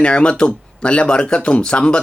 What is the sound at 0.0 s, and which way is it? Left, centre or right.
Speech, left.